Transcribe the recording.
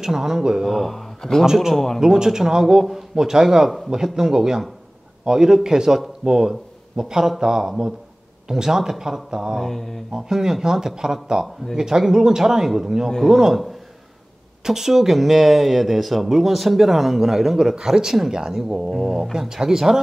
추천하는 거예요. 아, 그 물건 추천, 물건 추천하고 뭐 자기가 뭐 했던 거 그냥 이렇게 해서 뭐 팔았다, 뭐 동생한테 팔았다, 네. 형한테 팔았다. 네. 이게 자기 물건 자랑이거든요. 네. 그거는 특수경매에 대해서 물건 선별하는 거나 이런 거를 가르치는 게 아니고 그냥 자기 자랑.